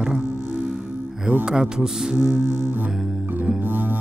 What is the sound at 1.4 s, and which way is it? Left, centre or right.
Speech, centre.